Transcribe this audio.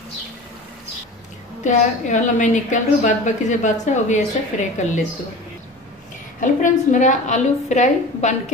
तो ये वाला मैं निकाल रही हूँ, बाद बाकी जो बचा वो भी ऐसे फ्राई कर लेती हूँ। हेलो फ्रेंड्स, मेरा आलू फ्राई बन के।